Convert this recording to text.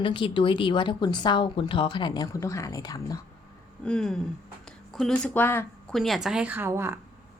ต้องคิดดูให้ดีว่าถ้าคุณเศร้าคุณท้อขนาดเนี้ยคุณต้องหาอะไรทำเนาะ คุณรู้สึกว่าคุณอยากจะให้เขาอะ